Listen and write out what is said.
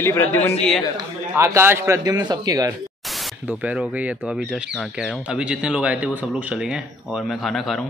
प्रद्युमन की है, आकाश प्रद्युमन सबके घर। दोपहर हो गई है तो अभी जस्ट नहा के आया हूँ। अभी जितने लोग आए थे वो सब लोग चले गए और मैं खाना खा रहा हूँ।